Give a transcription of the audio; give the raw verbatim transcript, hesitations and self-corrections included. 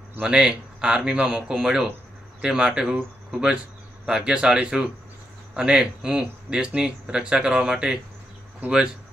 મને આર્મીમાં મોકો મળ્યો તે માટે હું ખૂબ જ ભાગ્યશાળી છું અને હું દેશની રક્ષા કરવા માટે ખૂબ જ.